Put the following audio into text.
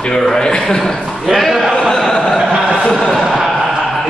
Do it right. Yeah.